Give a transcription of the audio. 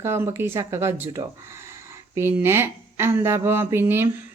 ആകുമ്പോൾ ഈ ചക്ക കജ്ജുട്ടോ. പിന്നെ എന്താ ഇപ്പോൾ പിന്നെയും.